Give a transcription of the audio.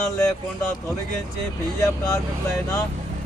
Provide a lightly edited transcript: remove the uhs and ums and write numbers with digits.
లేకుండా తొలగించి పిఎఫ్ కార్మికులైన.